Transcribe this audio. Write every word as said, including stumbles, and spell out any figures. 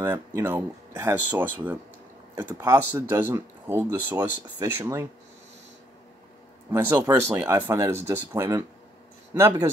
That, you know, has sauce with it. If the pasta doesn't hold the sauce efficiently, myself personally, I find that as a disappointment. Not because